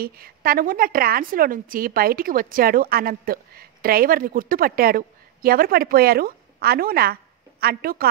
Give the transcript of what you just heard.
తను ఉన్న ట్రాన్స్లో నుంచి బయటికి వచ్చాడు అనంత్. డ్రైవర్ని గుర్తుపట్టాడు. ఎవరు పడిపోయారు? అనూనా అంటూ.